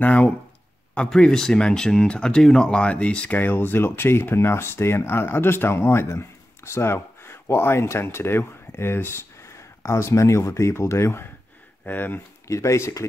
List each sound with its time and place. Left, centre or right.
0.0 s speech: left
0.9 s speech: centre
3.3 s speech: left
11.8 s speech: left
12.4 s speech: left